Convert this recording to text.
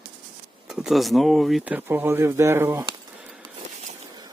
Тут знову вітер повалив дерево.